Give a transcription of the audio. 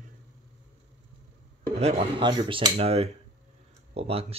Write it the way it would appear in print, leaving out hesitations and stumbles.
I don't 100% know what markings.